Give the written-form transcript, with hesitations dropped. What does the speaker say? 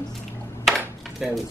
Okay, let's